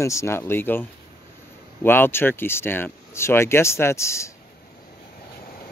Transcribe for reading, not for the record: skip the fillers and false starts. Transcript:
Not legal. Wild turkey stamp. So I guess that's.